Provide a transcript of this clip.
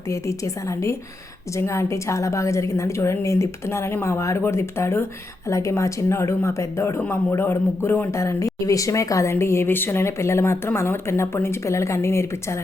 అయితే ఇచ్చేసానండి. నిజంగా అంటే చాలా బాగా జరిగిందండి. చూడండి, నేను తిప్పుతున్నానని మా వాడు కూడా తిప్పుతాడు. అలాగే మా చిన్నోడు, మా పెద్దోడు, మా మూడోవాడు ముగ్గురు ఉంటారండి. ఈ విషయమే కాదండి, ఏ విషయంలోనే పిల్లలు మాత్రం మనం చిన్నప్పటి నుంచి పిల్లలకి అన్నీ నేర్పించాలి.